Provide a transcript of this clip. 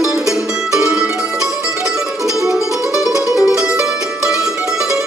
(no speech)